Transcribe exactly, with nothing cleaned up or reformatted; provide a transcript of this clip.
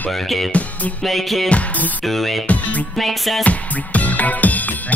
Work it, make it, do it, makes us.